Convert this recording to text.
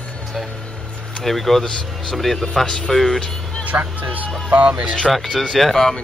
So. Here we go, there's somebody at the fast food. Tractors, farming. There's tractors, yeah. Farming.